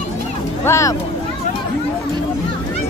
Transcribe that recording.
Bravo.